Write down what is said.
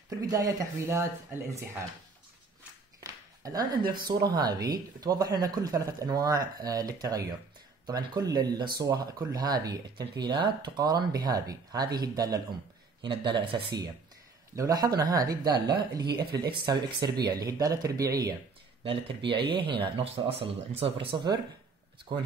في البداية تحويلات الانسحاب. الآن عندنا في الصورة هذه توضح لنا كل ثلاثة أنواع للتغير. طبعا كل الصور، كل هذه التمثيلات تقارن بهذه، هذه الدالة الأم، هنا الدالة الأساسية. لو لاحظنا هذه الدالة اللي هي f لل x تساوي x تربيع، اللي هي الدالة التربيعية. الدالة التربيعية هنا نقطة الأصل عند صفر صفر تكون.